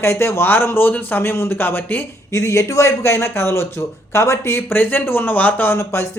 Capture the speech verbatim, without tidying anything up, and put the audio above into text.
అయితే వారం రోజుల సమయం ఉంది కాబట్టి ఇది ఎటువైపుకైనా కదలొచ్చు. కాబట్టి ప్రెసెంట్ ఉన్న వాతావరణ పరిస్థితి.